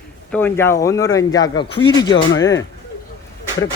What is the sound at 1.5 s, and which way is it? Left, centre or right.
Speech, left.